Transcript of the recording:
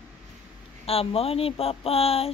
Morning, Papa.